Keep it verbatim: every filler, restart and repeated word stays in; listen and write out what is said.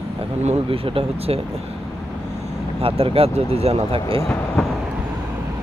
এখন মূল বিষয়টা হচ্ছে, হাতের কাজ যদি জানা থাকে।